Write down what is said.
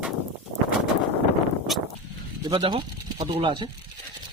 এবার দেখো কতগুলো আছে।